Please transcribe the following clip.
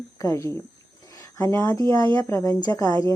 കഴിയും. അനാദിയായ പ്രപഞ്ചകാര്യങ്ങൾ.